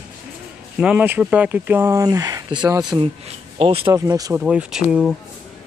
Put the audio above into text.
Not much for Bakugan. They still have some old stuff mixed with Wave 2.